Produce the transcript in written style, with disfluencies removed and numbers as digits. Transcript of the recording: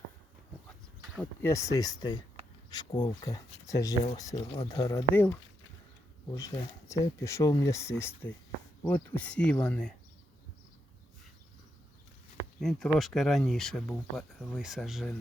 От м'ясистий школка. Це ж я ось отгородив уже. Це пішов м'ясистий. От усі вони. Він трошки раніше був висаджений.